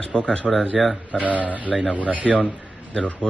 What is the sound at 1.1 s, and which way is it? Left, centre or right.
Speech, right.